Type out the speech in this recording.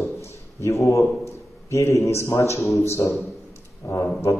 Его перья не смачиваются водой.